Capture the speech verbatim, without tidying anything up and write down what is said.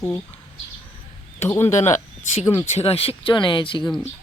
더군다나 지금 제가 식전에 지금.